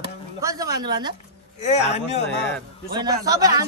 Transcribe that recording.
कति छ भान्जा भान्जा? ए हान्यो। होइन, सबै।